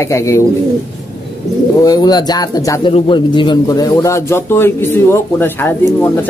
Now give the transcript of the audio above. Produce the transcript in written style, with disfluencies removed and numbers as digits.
একা একাই উড়ে। তো এগুলা জাতের উপর ডিপেন্ড করে, ওরা যতই কিছুই হোক ওরা 3.5 ঘন্টা।